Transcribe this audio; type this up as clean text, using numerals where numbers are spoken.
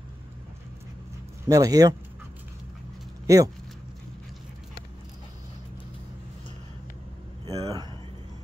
Millie, heel. Heel. Yeah.